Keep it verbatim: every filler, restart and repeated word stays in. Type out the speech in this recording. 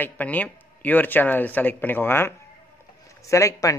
Select பண்ணி your channel select பண்ணிக்கோங்க. Select பண்ணி.